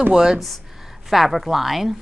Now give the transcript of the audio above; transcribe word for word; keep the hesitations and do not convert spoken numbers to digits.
The Woods fabric line.